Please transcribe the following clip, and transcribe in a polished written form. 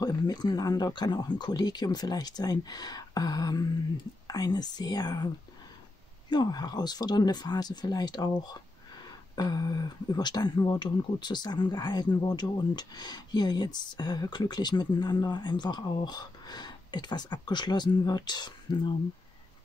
Im Miteinander, kann auch im Kollegium vielleicht sein, eine sehr, ja, herausfordernde Phase vielleicht auch überstanden wurde und gut zusammengehalten wurde und hier jetzt glücklich miteinander einfach auch etwas abgeschlossen wird. Ne?